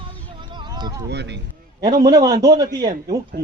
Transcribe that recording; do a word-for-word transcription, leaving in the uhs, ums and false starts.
કે જોવાની. એનો મને વાંધો નથી એમ કે હું.